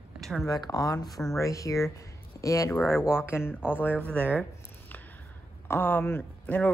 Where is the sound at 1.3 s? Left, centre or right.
Left.